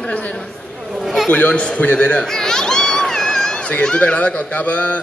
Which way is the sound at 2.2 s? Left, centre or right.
Centre.